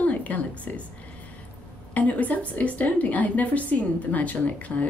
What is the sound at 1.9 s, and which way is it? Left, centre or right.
A woman's voice, left.